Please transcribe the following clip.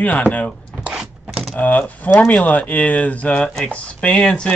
Do not know. Formula is expansive.